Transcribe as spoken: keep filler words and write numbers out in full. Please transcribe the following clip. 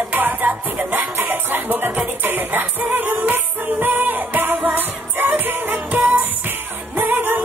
다 티가 나 기가 차 뭐가 그리 찔리나. 지금 웃음이 나와 짜증나게 내가.